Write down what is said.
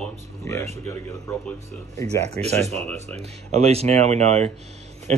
Before they actually go together properly. So exactly. It's just one of those things. At least now we know.